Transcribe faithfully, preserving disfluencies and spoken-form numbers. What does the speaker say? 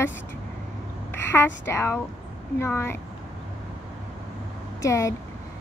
Just passed out, not dead.